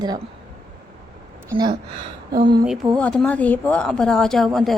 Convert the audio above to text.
என்ன இப்போது அது மாதிரி இப்போது அப்போ ராஜாவும் அந்த.